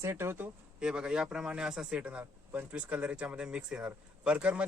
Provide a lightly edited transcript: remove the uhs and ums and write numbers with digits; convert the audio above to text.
Set होतो. हे बघा, याप्रमाणे असा सेट येणार, 25 कलर याच्यामध्ये मिक्स येणार. परकर.